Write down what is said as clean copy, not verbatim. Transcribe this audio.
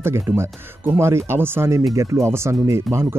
ගැටුම. කොහොම හරි අවසානයේ මේ ගැටලුව අවසන් වුණේ භානුක.